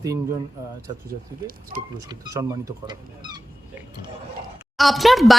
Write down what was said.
তিনজন ছাত্রছাত্রীকে আজকে পুরস্কৃত সম্মানিত করা হলো। আপনার।